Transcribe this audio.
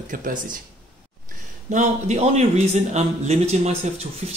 capacity. Now, the only reason I'm limiting myself to 50